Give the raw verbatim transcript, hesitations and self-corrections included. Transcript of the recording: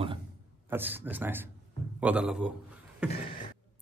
That's, that's nice. Well done, Lovable.